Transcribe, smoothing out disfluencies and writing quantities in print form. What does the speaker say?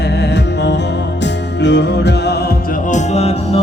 บมองกลัวเราจะอกลัดน้